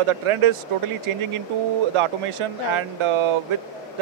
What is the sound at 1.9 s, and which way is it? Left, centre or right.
Speech, right.